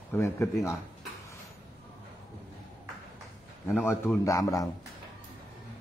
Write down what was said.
Kami kĭt ing ah. Anăn ơi tul ndam mdang.